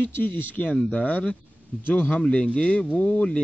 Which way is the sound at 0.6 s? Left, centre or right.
Left.